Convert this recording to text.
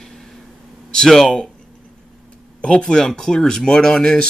So, hopefully I'm clear as mud on this.